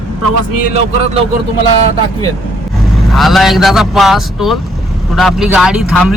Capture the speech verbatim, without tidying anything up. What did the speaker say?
प्रवास मी लवकरात लवकर तुम्हाला दाखवेन. आला एकदाचा पास टोल. कुठं आपली गाडी थांबली.